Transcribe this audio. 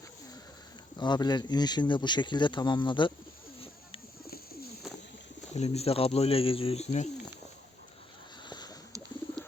Abiler inişini de bu şekilde tamamladı. Elimizde kabloyla geziyoruz yine.